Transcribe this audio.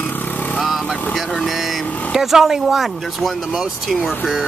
I forget her name. There's only one. There's one, the most team worker.